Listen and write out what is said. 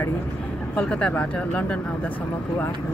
कलकत्ताबाट लन्डन आउँदासम्मको आफ्नो।